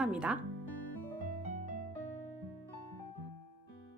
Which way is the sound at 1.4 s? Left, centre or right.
Centre.